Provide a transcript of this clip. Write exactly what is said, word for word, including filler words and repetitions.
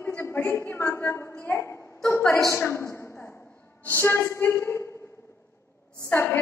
में जब बड़ी की मात्रा होती है तो परिश्रम हो जाता है। संस्कृति, सभ्यता।